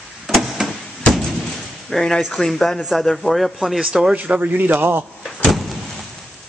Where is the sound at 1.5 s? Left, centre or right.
Centre.